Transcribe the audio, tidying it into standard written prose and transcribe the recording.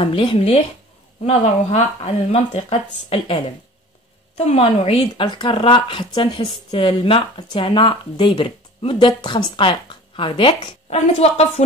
مليح مليح ونضعها على منطقة الألم، ثم نعيد الكرة حتى نحس الماء تاعنا بدا يبرد مدة 5 دقائق هكذاك. راح نتوقف.